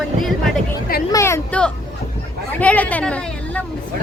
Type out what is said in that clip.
ಒಂದು ರೀಲ್ ಮಾಡೋಕ್ಕೆ. ತನ್ಮಯ ಅಂತೂ ಹೇಳು ತನ್ಮಯ. ಎಲ್ಲ.